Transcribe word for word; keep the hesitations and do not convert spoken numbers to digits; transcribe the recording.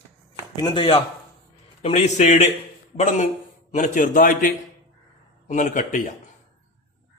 പിന്നെന്ത് ചെയ്യാ, നമ്മൾ ഈ സൈഡ് ഇവിടെ നിന്ന് ഇങ്ങനെ ചെറുതായിട്ട് ഒന്നാണ് കട്ട് ചെയ്യാം.